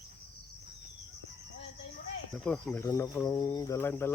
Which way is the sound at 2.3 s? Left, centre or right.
Centre.